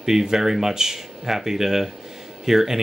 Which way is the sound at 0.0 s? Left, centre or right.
Centre.